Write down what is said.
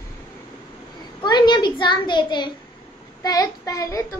कोई नहीं, अब एग्जाम देते हैं। पहले पहले।